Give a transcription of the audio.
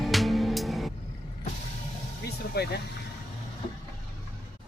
20 रुपये द्या.